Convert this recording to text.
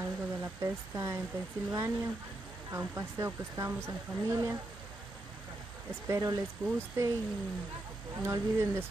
Algo de la pesca en Pensilvania, a un paseo que estamos en familia. Espero les guste y no olviden de